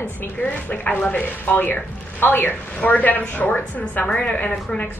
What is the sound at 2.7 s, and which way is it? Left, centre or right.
Speech, left.